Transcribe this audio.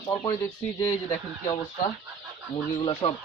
পরপরই দেখছি যে এই যে দেখেন কি অবস্থা, মুরগিগুলো সব।